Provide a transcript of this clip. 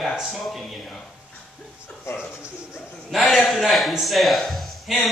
Back smoking, you know. Night after night, we'd stay up. Him